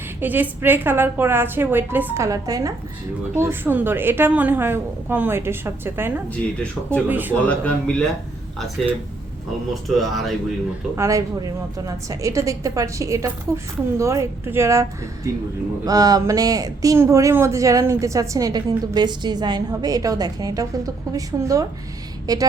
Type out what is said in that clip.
এই যে spray colour করা আছে, ওয়েটলেস কালার, তাই না? জি, খুব সুন্দর। এটা মনে হয় কম ওয়েটের সবচেয়ে, তাই না? জি, এটা সবচেয়ে খুবই গলা কান মিলে আছে অলমোস্ট 2.5 ভরির মতো। 2.5 ভরির মতন। আচ্ছা, এটা দেখতে পাচ্ছি, এটা খুব সুন্দর। একটু যারা 3 ভরির মতো, মানে 3 ভরির মধ্যে যারা নিতে চাচ্ছেন, এটা কিন্তু বেস্ট ডিজাইন হবে। এটাও দেখেন, এটাও কিন্তু খুবই সুন্দর। এটা।